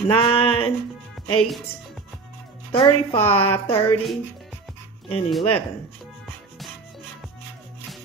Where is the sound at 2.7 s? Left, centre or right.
Left.